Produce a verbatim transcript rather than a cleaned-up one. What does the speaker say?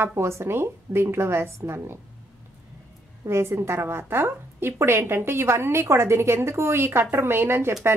ఆ పూసని దీంట్లో వేస్తున్నాను నేను. వేసిన తర్వాత ఇప్పుడు ఏంటంటే ఇవన్నీ కూడా దీనికి ఎందుకు ఈ కట్టర్ మెయిన్ అని చెప్పాను.